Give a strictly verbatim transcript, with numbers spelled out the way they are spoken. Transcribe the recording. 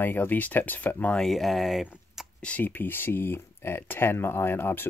Or these tips fit my uh, C P C uh, Tenma iron absolutely.